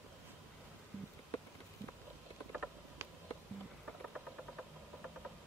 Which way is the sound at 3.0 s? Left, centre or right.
Right.